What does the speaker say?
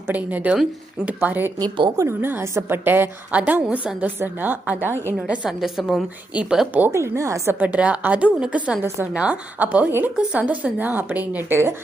அப்படின்னதும், இங்க பாரு, நீ போகணும்னு ஆசைப்பட்ட, அதான் உன் சந்தோஷம்னா அதான் என்னோட சந்தோஷமும். இப்போ போகலைன்னு ஆசைப்படுற, அது உனக்கு சந்தோஷம்னா அப்போ எனக்கு சந்தோஷம்தான் அப்படின்னுட்டு.